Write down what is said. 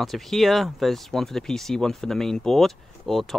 Out of here, there's one for the PC, one for the main board, or top.